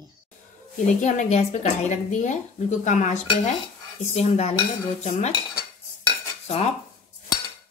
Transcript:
ये देखिए हमने गैस पे कढ़ाई रख दी है, बिल्कुल कम आंच पे है। इसमें हम डालेंगे 2 चम्मच सौंफ।